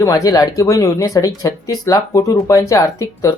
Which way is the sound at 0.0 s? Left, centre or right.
Left.